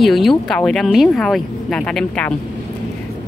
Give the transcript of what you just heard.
Vừa nhú cồi ra miếng thôi là người ta đem trồng.